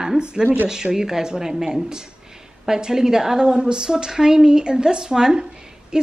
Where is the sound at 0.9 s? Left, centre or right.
Centre.